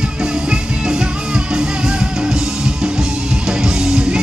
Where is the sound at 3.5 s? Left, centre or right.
Centre.